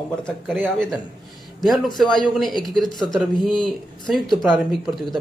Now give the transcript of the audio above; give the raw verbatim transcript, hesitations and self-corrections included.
नवंबर तक करे आवेदन। बिहार लोक सेवा आयोग ने एकीकृत सत्रहवीं संयुक्त प्रारंभिक प्रतियोगिता।